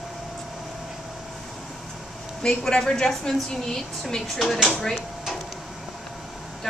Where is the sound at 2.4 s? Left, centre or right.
Centre.